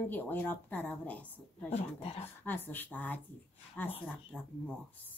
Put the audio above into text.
Roptara vresu, Roptara. As shtatib, as raprap mos.